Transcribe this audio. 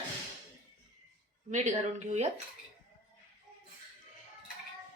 मीठ घालून घेऊयात.